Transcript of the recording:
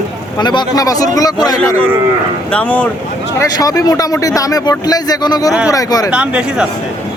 মানে বকনা বাছুরগুলো ক্রয় করে। দামড়। মানে সবই মোটামুটি দামে পড়লে যে কোনো গরু ক্রয় করে। দাম বেশি যাচ্ছে।